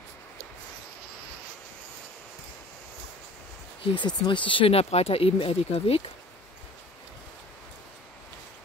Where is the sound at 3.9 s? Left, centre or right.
Left.